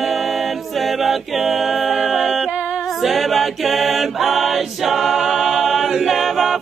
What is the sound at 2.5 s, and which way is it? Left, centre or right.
A capella, right.